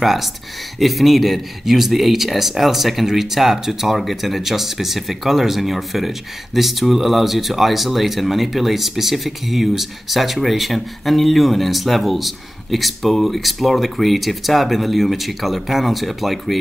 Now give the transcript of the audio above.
Contrast. If needed, use the HSL secondary tab to target and adjust specific colors in your footage. This tool allows you to isolate and manipulate specific hues, saturation, and luminance levels. Explore the Creative tab in the Lumetri Color panel to apply